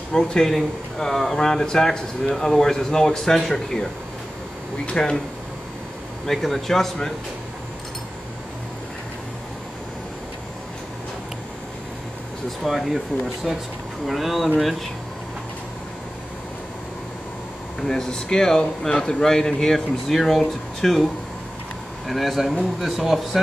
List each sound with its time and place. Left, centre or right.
0.1 s speech: centre
4.8 s speech: centre
6.2 s speech: centre
12.4 s speech: centre
17.7 s speech: centre